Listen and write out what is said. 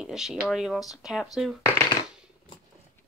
That she already lost a cap to.